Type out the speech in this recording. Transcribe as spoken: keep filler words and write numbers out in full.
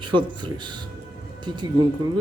ছত্রিশ। কী কী গুণ করবে?